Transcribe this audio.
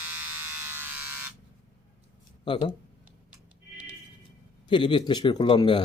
Bakın. Pili bitmiş bir kullanmaya.